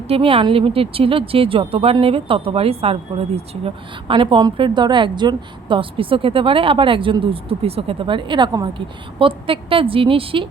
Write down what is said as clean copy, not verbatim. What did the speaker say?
আইটেমই unlimited ছিল, যে যতবার নেবে ততবারই সার্ভ করে দিচ্ছিল। মানে পমফ্রেট ধরো একজন 10 পিসও খেতে পারে, আবার একজন দু পিসও খেতে পারে, এরকম আর কি। প্রত্যেকটা জিনিসই।